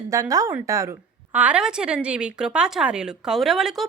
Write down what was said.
సిద్ధంగా ఉంటారు. ఆరవ చిరంజీవి కృపాచార్యులు. కౌరవులకు